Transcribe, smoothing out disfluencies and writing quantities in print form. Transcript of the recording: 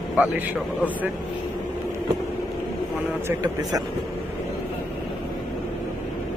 বালিশ সহ আছে, মনে হচ্ছে একটা পেশা।